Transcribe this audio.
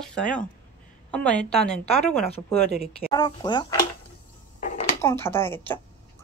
었어요. 한번 일단은 따르고 나서 보여드릴게요. 따랐고요. 뚜껑 닫아야겠죠?